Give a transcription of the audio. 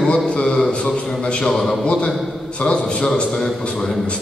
Вот, собственно, начало работы. Сразу все расставит по своим местам.